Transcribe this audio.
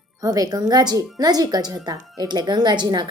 હવે ગંગાજી નજીક જ હતા, એટલે ગંગાજીના